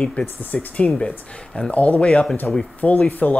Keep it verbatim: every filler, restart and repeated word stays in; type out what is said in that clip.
eight bits to sixteen bits, and all the way up until we fully fill